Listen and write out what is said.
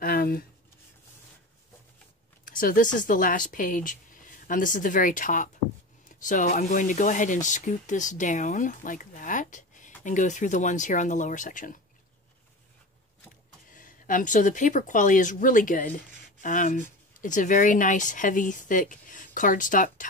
So this is the last page. This is the very top. So I'm going to go ahead and scoot this down like that and go through the ones here on the lower section. So the paper quality is really good. It's a very nice, heavy, thick cardstock.